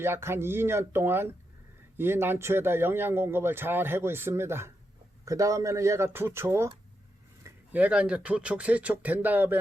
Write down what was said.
약 한 2년 동안 이 난초에다 영양 공급을 잘 하고 있습니다. 그 다음에는 얘가 두 촉, 얘가 이제 두 촉, 세 촉 된 다음에.